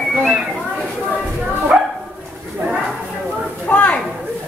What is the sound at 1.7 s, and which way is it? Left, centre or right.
Dog, right.